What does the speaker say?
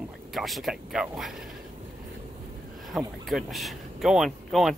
Oh my gosh, look at it go. Oh my goodness. Go on, go on.